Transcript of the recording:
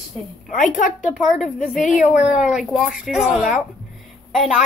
I cut the part of the video where I like washed it all out, and I.